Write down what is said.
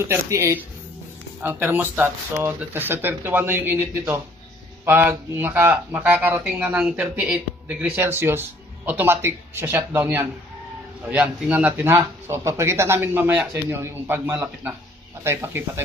38 ang thermostat. So, sa 31 na yung init nito. Pag makakarating na ng 38 degrees Celsius, automatic siya shutdown yan. So, yan, tingnan natin ha. So, papakita namin mamaya sa inyo yung pag malapit na. Patay, pakipatay.